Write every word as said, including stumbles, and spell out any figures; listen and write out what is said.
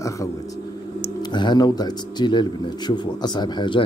الأخوات. أنا وضعت التيله البنات، شوفوا أصعب حاجة.